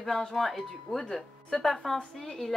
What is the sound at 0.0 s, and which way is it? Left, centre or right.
Speech, centre.